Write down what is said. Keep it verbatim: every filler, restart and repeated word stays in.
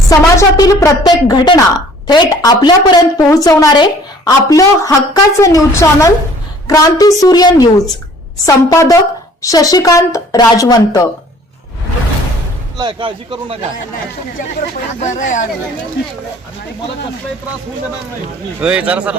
समाजातील प्रत्येक घटना थेट आपल्यापर्यंत पोहोचवणारे आपलं हक्काचं न्यूज चॅनल क्रांती सूर्य न्यूज. संपादक शशिकांत राजवंत. काळजी करू नका आणि तुम्हाला कसलाही त्रास होऊ देणार नाही. जरा.